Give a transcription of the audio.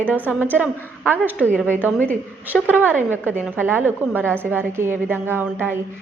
5వ సంవత్సరం ఆగస్టు 29 శుక్రవారం యొక్క దినఫలాలు కుంభరాశి వారికి ఏ విధంగా ఉంటాయి?